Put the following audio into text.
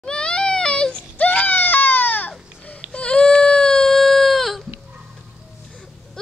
Stop!